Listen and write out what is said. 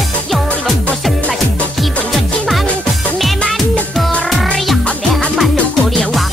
요리 먹고 술 마시고 기분 좋지만 매만 끄려 매만 꾸려와.